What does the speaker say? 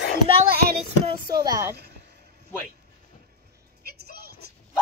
Smell it and it smells so bad. Wait. It's Volt!